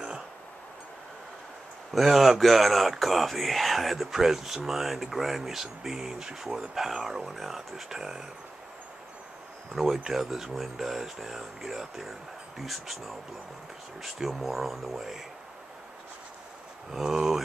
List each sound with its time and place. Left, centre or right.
1.9 s speech: centre
9.7 s speech: centre
16.9 s speech: centre